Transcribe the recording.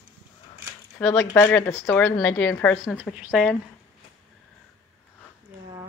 So they look better at the store than they do in person, is what you're saying? Yeah.